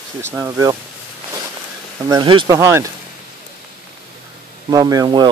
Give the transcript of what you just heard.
See the snowmobile. And then who's behind? Mummy and Will.